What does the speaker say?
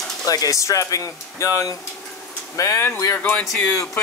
Like a strapping young man, we are going to put